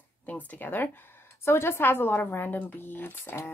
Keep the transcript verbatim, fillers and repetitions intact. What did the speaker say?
things together. So it just has a lot of random beads and